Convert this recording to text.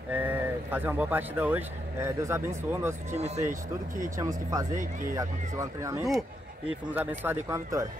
Fazer uma boa partida hoje. Deus abençoou, nosso time fez tudo que tínhamos que fazer, que aconteceu lá no treinamento, e fomos abençoados com a vitória.